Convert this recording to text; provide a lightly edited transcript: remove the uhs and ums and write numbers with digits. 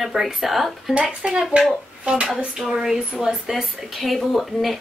It breaks it up. The next thing I bought from Other Stories was this cable knit.